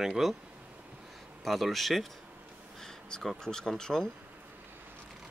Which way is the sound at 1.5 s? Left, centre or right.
Centre.